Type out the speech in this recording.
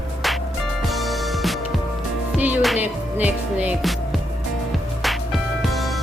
See you next, next, next.